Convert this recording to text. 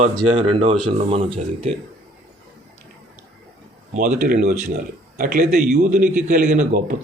అధ్యాయం 2వ వచనంలో మనం చదివితే మొదటి 2 వచనాలు, అట్లయితే యూదునికి కలిగిన గొప్ప.